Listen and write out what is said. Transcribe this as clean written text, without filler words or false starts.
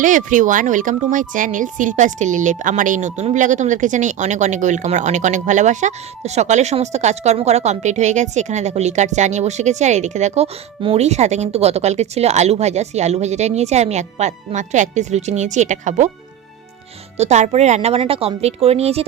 Hello everyone, welcome to my channel Shilpa's daily life. আমার এই নতুন ব্লগে তোমাদেরকে জানাই অনেক অনেক welcome আর অনেক অনেক ভালোবাসা। তো সকালের সমস্ত কাজকর্ম করা কমপ্লিট হয়ে গেছে। এখানে দেখো লিকার চা নিয়ে বসে গেছি, আর এদিকে দেখো মুড়ি, সাথে কিন্তু গতকালকে ছিল আলু ভাজা, সেই আলু ভাজাটাই নিয়েছি। আর আমি মাত্র এক পিস লুচি নিয়েছি, এটা খাবো। তো তারপরে রান্নাবান্নাটা কমপ্লিট করে নিয়েছি।